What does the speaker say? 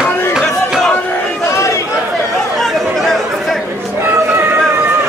Let's go!